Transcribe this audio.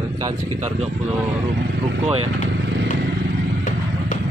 Kan sekitar 20 ruko ya.